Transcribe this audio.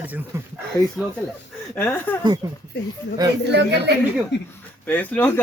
Face lock അല്ലേ? Face lock.